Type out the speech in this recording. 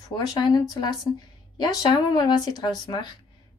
Vorscheinen zu lassen. Ja, schauen wir mal, was ich draus mache.